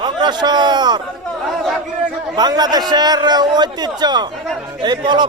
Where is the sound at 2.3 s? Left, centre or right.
Right.